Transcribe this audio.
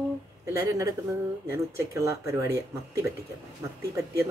എല്ലാവരും എന്നെടുക്കുന്നത് ഞാൻ ഉച്ചയ്ക്കുള്ള പരിപാടിയാണ്, മത്തി പറ്റിക്കാം. മത്തി പറ്റിയെന്ന്.